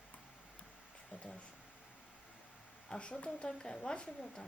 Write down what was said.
Чекайте, а що? А що то таке? Бачите там?